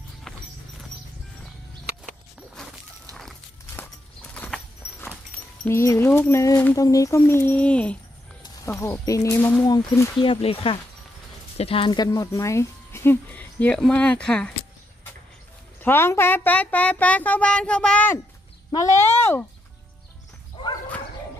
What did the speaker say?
มีอยู่ลูกหนึ่งตรงนี้ก็มี โอ้โห ปีนี้มะม่วงขึ้นเพียบเลยค่ะ จะทานกันหมดไหม เยอะมากค่ะ ท้องไปไปไปไปเข้าบ้านเข้าบ้าน มาเร็ว